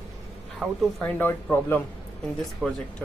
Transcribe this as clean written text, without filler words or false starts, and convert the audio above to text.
How to find out problem in this projector?